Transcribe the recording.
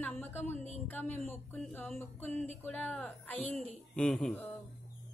నమ్మకం ఉంది. ఇంకా మేము మొక్కుంది కూడా అయింది.